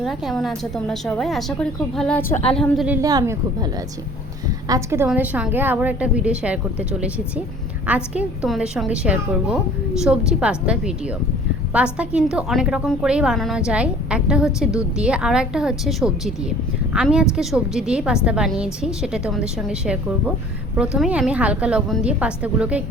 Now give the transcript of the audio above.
বন্ধুরা, কেমন আছো তোমরা সবাই? আশা করি খুব ভালো আছো। আলহামদুলিল্লাহ, আমিও খুব ভালো আছি। আজকে তোমাদের সঙ্গে আবার একটা ভিডিও শেয়ার করতে চলে এসেছি। আজকে তোমাদের সঙ্গে শেয়ার করব সবজি pasta video. Pasta কিন্তু অনেক রকম করেই বানানো যায়। একটা হচ্ছে দুধ দিয়ে, আর একটা হচ্ছে সবজি দিয়ে। আমি আজকে সবজি দিয়েই পাস্তা বানিয়েছি, সেটা তোমাদের সঙ্গে শেয়ার করব। প্রথমেই আমি হালকা লবণ দিয়ে পাস্তাগুলোকে